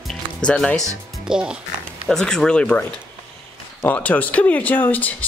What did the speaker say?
Is that nice? Yeah. That looks really bright. Oh, Toast. Come here, Toast.